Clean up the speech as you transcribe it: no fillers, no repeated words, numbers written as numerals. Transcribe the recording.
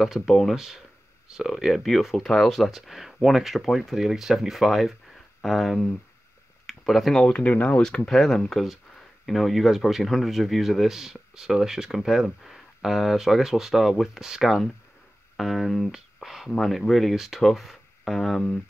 That's a bonus. So yeah, beautiful title. So that's one extra point for the Elite 75. But I think all we can do now is compare them, because you know, you guys have probably seen hundreds of reviews of this, so let's just compare them. So I guess we'll start with the scan, and oh, man, it really is tough.